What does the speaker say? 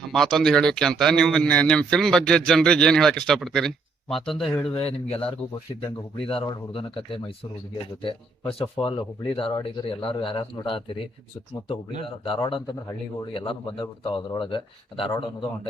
ಮಾತೊಂದು ಹೇಳೋಕೆ ಅಂತ ನೀವು ನಿಮ್ ಫಿಲ್ಮ್ ಬಗ್ಗೆ ಜನರಿಗೆ ಏನ್ ಹೇಳಕ್ ಇಷ್ಟಪಡ್ತೀರಿ? ಮಾತೊಂದ ಹೇಳುವೆ, ನಿಮ್ಗೆಲ್ಲರಿಗೂ ಗೊತ್ತಿದ್ದಂಗೆ ಹುಬ್ಳಿ ಧಾರವಾಡ ಹುಡುಗನ ಕತೆ ಮೈಸೂರು ಹುಡುಗಿಯ ಜೊತೆ. First of all Hubli ಧಾರವಾಡಿಗರು ಎಲ್ಲಾರು ಯಾರ್ಯಾರು ನೋಡಾತ್ತೀರಿ, ಸುತ್ತಮುತ್ತ ಹುಬ್ಳಿ ಧಾರವಾಡ ಅಂತಂದ್ರೆ ಹಳ್ಳಿಗಳು ಎಲ್ಲಾನು ಬಂದ ಬಿಡ್ತಾವ. ಅದ್ರೊಳಗೆ ಧಾರವಾಡ ಅನ್ನೋದು ಒಂದ.